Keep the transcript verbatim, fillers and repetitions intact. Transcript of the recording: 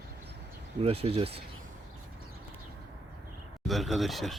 Uğraşacağız. Arkadaşlar.